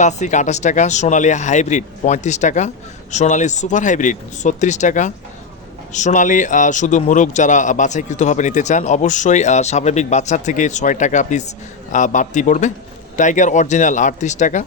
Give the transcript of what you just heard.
Classic 28 টাকা, সোনালি hybrid 35 টাকা, সোনালি super hybrid 36 টাকা। সোনালি শুধু মোরগ যারা বাছাইকৃতভাবে নিতে চান অবশ্যই স্বাভাবিক বাচ্চার থেকে 6 টাকা পিস বাড়তি পড়বে। টাইগার অরিজিনাল 38 টাকা।